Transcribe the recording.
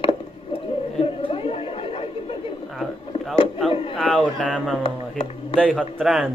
Out out out. आमामा, सिधै खतरा।